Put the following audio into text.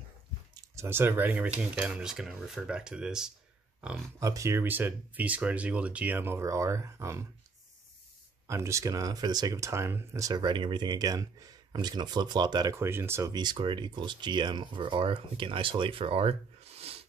So instead of writing everything again, I'm just going to refer back to this. Up here we said v squared is equal to gm over r. I'm just going to, for the sake of time, instead of writing everything again, I'm just going to flip-flop that equation. So v squared equals gm over r. We can isolate for r.